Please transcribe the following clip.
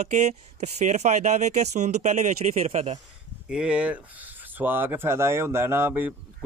کے تے فیر فائدہ وے کہ سون توں پہلے ویچ لئی فیر فائدہ؟ ایہہ سوا کے فائدہ ایہہ ہوندا نا بئی۔